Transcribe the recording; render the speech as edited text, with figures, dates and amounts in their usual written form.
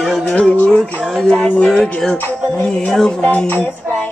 I gotta work, I gotta work out. Money help me.